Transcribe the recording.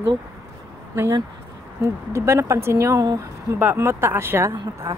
Go. Na yan. Di ba napansin nyo, mataas siya? Mataas.